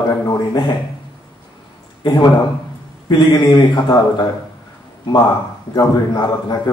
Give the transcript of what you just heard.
ගන්න ඕනේ නැහැ. එහෙමනම් පිළිගැනීමේ කතාවට මා ගෞරවයෙන් ආරාධනා.